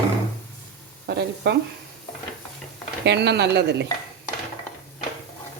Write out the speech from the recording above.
ഒരൽപ്പം എണ്ണ നല്ലതല്ലേ.